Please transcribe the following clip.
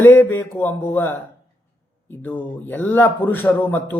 ಬೇಕು ಅಂಬುವ ಇದು ಎಲ್ಲ ಪುರುಷರು ಮತ್ತು.